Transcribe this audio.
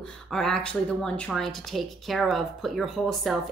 are actually the one trying to take care of, put your whole self